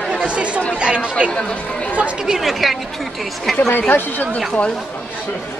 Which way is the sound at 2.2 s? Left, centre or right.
Centre.